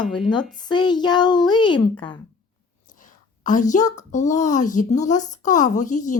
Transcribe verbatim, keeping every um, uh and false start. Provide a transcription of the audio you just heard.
Правильно, це ялинка. А як лагідно, ласкаво її